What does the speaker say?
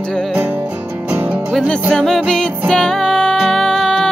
When the summer beats down.